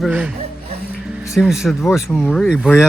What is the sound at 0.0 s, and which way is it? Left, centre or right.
Speech, centre.